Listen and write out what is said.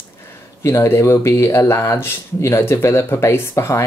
You know, there will be a large, you know, developer base behind.